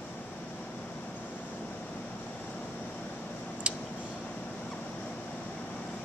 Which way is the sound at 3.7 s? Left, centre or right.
Right.